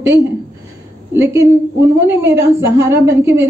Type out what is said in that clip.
हैं, लेकिन उन्होंने मेरा सहारा बन के मेरे।